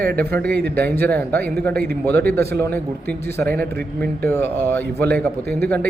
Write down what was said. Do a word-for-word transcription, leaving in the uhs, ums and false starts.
డెఫినెట్గా ఇది డేంజరే అంట. ఎందుకంటే ఇది మొదటి దశలోనే గుర్తించి సరైన ట్రీట్మెంట్ ఇవ్వలేకపోతే, ఎందుకంటే.